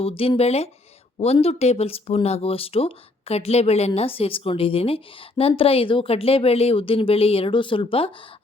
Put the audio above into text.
ಉದ್ದಿನಬೇಳೆ, 1 table spoon ಆಗುವಷ್ಟು ಕಡಲೆಬೇಳೆಯನ್ನು ಸೇರಿಸ್ಕೊಂಡಿದ್ದೀನಿ. ನಂತರ ಇದು ಕಡಲೆಬೇಳೆ ಉದ್ದಿನಬೇಳೆ ಎರಡೂ ಸ್ವಲ್ಪ.